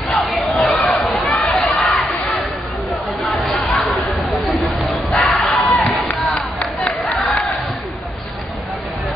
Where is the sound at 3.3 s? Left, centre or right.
Centre.